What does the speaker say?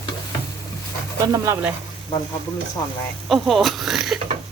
ต้นตำรับเลย บรรพบุรุษสอนไว้ โอ้โห